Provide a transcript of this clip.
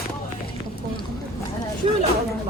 Şöyle alalım.